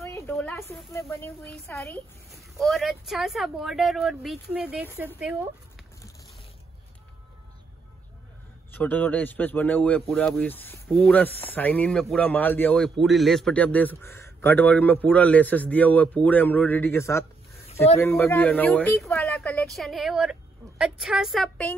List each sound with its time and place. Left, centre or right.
0.0 s speech: centre
2.5 s speech: centre
8.7 s speech: centre